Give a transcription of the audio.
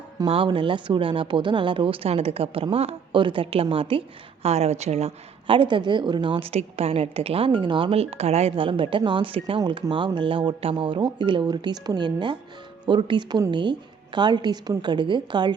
மாவு நல்லா சூடானா போதும். நல்லா ரோஸ்ட் ஆனதுக்கப்புறமா ஒரு தட்டில் மாற்றி ஆற வச்சிடலாம். அடுத்தது ஒரு நான்ஸ்டிக் பேன் எடுத்துக்கலாம். நீங்கள் நார்மல் கடாய் இருந்தாலும் பெட்டர். நான்ஸ்டிக்னால் உங்களுக்கு மாவு நல்லா ஒட்டாமல் வரும். இதில் 1 டீஸ்பூன் எண்ணெய், 1 டீஸ்பூன் நெய், 1/4 டீஸ்பூன் கடுகு, 1/4.